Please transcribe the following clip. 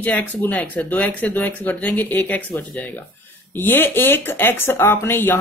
X गुना x है, 2x से 2x cut जाएंगे, एक x बच जाएगा। ये एक x आपने यहां।